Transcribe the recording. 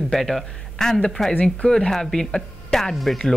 Better, and the pricing could have been a tad bit lower.